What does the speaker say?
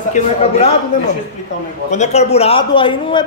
Porque não é carburado, né, mano? Deixa eu explicar um negócio. Quando é carburado, aí não é.